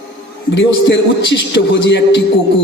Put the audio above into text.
গৃহস্থের উচ্ছিষ্ট ভোজি একটি কুকুর।